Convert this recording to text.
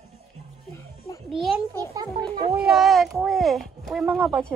Nah, biyen kita pernah Kuwi ae, kuwi. Kuwi mengapa?